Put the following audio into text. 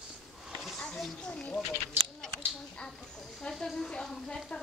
Vielleicht da sind sie auch im Kletterbereich.